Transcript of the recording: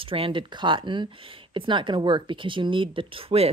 Stranded cotton, it's not going to work because you need the twist.